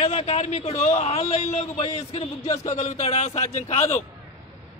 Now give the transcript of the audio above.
పేద కార్మికుడు ఆన్లైన్లోకి పోయి ఇసుకను బుక్ చేసుకోగలుగుతాడా? సాధ్యం కాదు.